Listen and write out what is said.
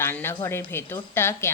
রান্নাঘরের ভেতরটা।